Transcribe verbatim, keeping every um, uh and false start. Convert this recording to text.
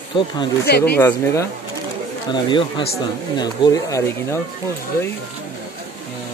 То панҷоҳу чорум размера анамиё ҳастанд. Ина бори оригинал, тозаи.